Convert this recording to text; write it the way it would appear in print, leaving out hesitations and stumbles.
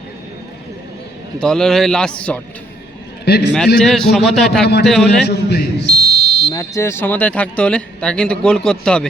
দলের হয়ে last shot. ম্যাচের সমতায় থাকতে হলে তাকে কিন্তু গোল করতে হবে।